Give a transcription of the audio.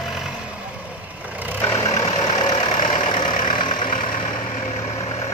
(no speech)